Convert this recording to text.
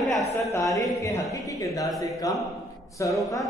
में अक्सर तारीख के हकीकी किरदार से कम सरोकार।